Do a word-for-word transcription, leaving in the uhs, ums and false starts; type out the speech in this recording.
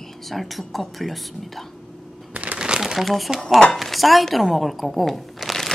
쌀 두 컵 불렸습니다. 버섯 솥밥 사이드로 먹을 거고.